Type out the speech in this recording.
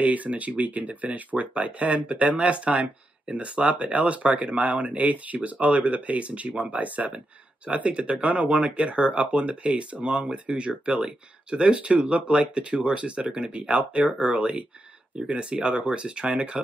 Pace, and then she weakened and finished fourth by 10. But then last time in the slop at Ellis Park at a mile and an eighth, she was all over the pace and she won by 7. So I think that they're going to want to get her up on the pace along with Hoosier Philly. So those two look like the two horses that are going to be out there early. You're going to see other horses trying to